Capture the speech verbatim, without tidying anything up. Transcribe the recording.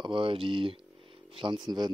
Aber die Pflanzen werden